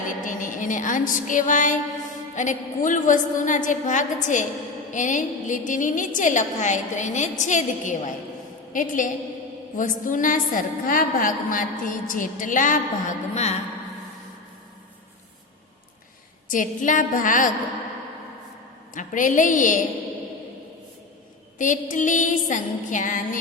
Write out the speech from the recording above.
લીટીની, એને અંશ કહેવાય અને કુલ વસ્તુના જે ભાગ છે એને લીટીની નીચે લખાય તો એને છેદ કહેવાય. એટલે વસ્તુના સરખા ભાગમાંથી જેટલા ભાગ આપણે લઈએ તેટલી સંખ્યાને.